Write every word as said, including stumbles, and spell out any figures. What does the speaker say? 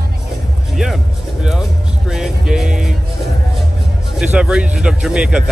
Yeah, you know, straight, gay. It's a version of Jamaica.